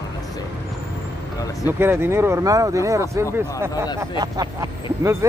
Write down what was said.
No sé. No la sé. No quiere dinero, hermano, dinero, 100 pesos. No la sé. No sé.